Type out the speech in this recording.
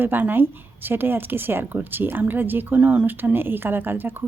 বানাই সেটাই আজকে শেয়ার করছি। আমরা যে কোনো অনুষ্ঠানে এই কালাকাঁদটা খুব